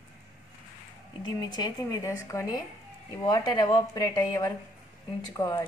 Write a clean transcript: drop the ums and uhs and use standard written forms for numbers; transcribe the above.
ఇది మీ చేతి మీద వేసుకొని ఈ వాటర్ ఎవాపరేట్ అయ్యే వరకు ఉంచుకోవాలి.